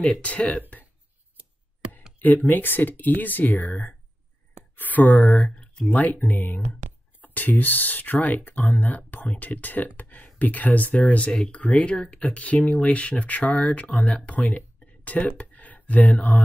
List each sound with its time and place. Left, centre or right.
0.2 s speech: left
2.1 s speech: left